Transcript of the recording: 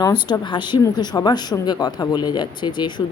Nonstop হাসি মুখে সবার সঙ্গে কথা বলে যাচ্ছে, যে শুধু।